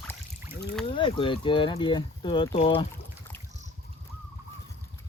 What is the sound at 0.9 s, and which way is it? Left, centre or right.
Speech, centre.